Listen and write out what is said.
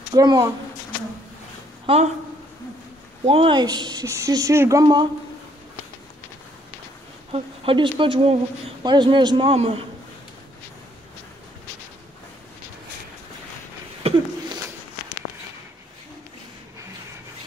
Grandma. Huh? Why? She's your grandma. How do you spell one? What is Mary's mama?